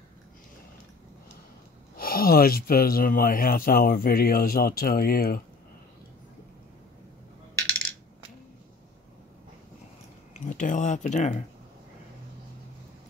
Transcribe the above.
Oh, it's better than my half-hour videos, I'll tell you. What the hell happened there?